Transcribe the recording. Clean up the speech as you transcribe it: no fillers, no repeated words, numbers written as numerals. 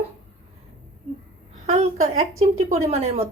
হালকা এক চিমটি পরিমাণের মতো।